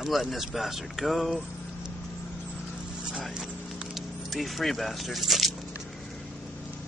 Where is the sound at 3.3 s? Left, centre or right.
Centre.